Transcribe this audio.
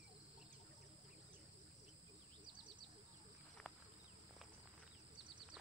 (no speech)